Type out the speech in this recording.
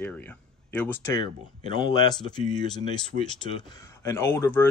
Area. It was terrible. It only lasted a few years, and they switched to an older version.